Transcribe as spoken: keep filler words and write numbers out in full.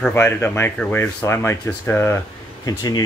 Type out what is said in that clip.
Provided a microwave, so I might just uh, continue.